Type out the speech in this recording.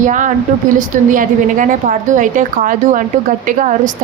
అంటూ పిలుస్తుంది. అది వినగానే పార్థు అయితే కాదు అంటూ గట్టిగా అరుస్తాడు.